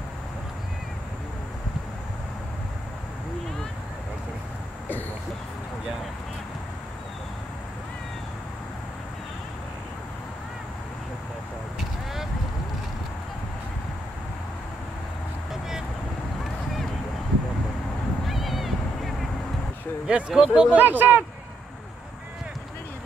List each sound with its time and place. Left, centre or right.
18.2 s a sound: centre
20.1 s speech: centre
20.7 s speech: right